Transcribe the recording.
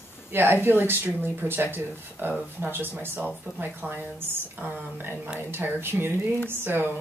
Yeah, I feel extremely protective of not just myself, but my clients and my entire community. So.